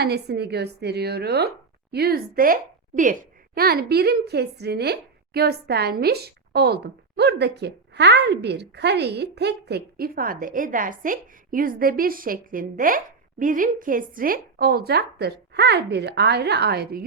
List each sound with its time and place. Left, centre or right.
0.0 s speech: right